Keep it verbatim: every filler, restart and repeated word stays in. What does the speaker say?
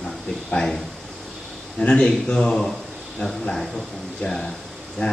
ลังเป็นไป ดังนั้นเองก็ เราทั้งหลายก็คงจะ